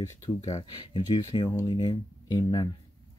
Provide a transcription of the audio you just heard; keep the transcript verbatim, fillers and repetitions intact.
To God. In Jesus' your holy name, amen.